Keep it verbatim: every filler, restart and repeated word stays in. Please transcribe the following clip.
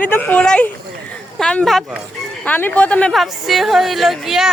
আমি তো পুরাই আমি ভাব আমি প্রথমে ভাবছি হইল গিয়া।